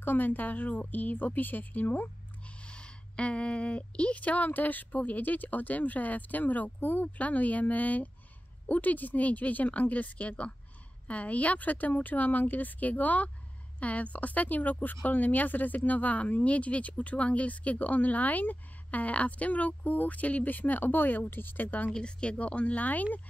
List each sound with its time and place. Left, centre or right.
0.0 s speech: left
2.4 s a sound: left
4.2 s speech: left
21.9 s speech: centre